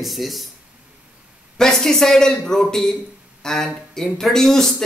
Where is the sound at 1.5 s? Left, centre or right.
Centre.